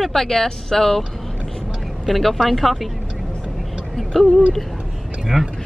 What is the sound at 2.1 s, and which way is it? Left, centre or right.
Speech, centre.